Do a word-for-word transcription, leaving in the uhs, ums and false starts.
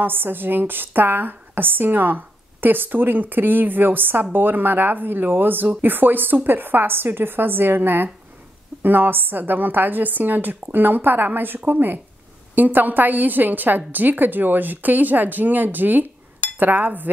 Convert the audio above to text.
Nossa, gente, tá assim, ó, textura incrível, sabor maravilhoso e foi super fácil de fazer, né? Nossa, dá vontade assim, ó, de não parar mais de comer. Então tá aí, gente, a dica de hoje, queijadinha de travessa.